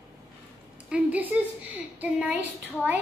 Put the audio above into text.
And this is the nice toy.